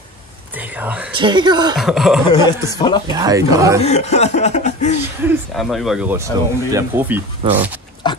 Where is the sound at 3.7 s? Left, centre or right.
Left.